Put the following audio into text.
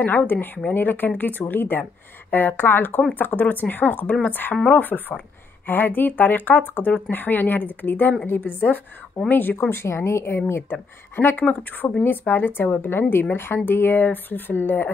نعاود نحم، يعني الا كان لقيتو ليدام طلع لكم تقدروا تنحوه قبل ما تحمروه في الفرن. هذه طريقه تقدروا تنحوا يعني هذيك ليدام اللي بزاف وما يجيكمش يعني ميدم. هنا كما كتشوفوا بالنسبة للتوابل عندي ملح، عندي فلفل.